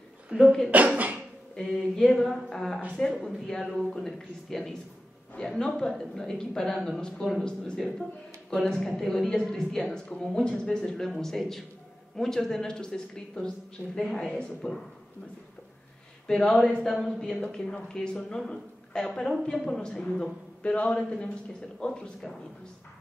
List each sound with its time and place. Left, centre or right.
0.4 s speech: centre
0.7 s speech: right
1.5 s speech: centre
13.8 s a woman's voice: centre
14.2 s speech: centre
16.3 s speech: centre